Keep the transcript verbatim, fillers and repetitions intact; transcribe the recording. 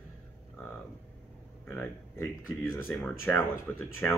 Um, and I hate to keep using the same word, challenge, but to challenge.